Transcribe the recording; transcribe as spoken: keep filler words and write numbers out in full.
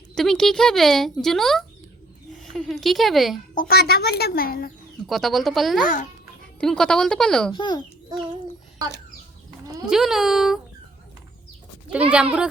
তুমি কি খাবে জুনু? কি খাবে? ও কথা বলতে পারে না। কথা বলতে পারলে না? তুমি কথা বলতে পারো? হুম। জুনু, তুমি জাম্বুরা।